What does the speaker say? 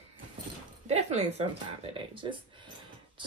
Definitely sometime today. Just.